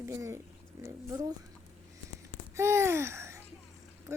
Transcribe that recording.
Не беру. Ех.